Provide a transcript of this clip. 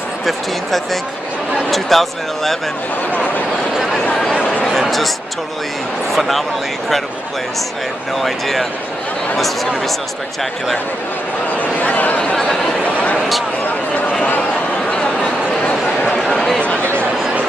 15th, I think, 2011. And just totally phenomenally incredible place. I had no idea this was going to be so spectacular.